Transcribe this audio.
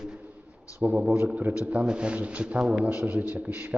Słowo Boże, które czytamy, także czytało nasze życie, jakiś świat.